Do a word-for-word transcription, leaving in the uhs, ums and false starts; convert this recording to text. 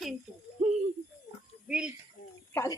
কিন্তু বিল।